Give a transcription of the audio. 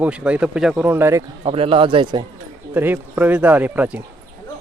बघू शकता, इथं पूजा करून डायरेक्ट आपल्याला आज जायचं आहे. तर हे प्रवेशद्वार आहे प्राचीन.